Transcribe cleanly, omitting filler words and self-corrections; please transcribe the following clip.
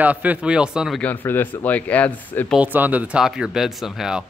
Fifth wheel son of a gun for this. It like adds, it bolts onto the top of your bed somehow.